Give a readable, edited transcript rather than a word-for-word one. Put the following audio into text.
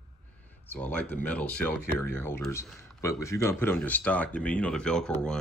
So I like the metal shell carrier holders. But if you're gonna put on your stock, I mean, you know, the Velcro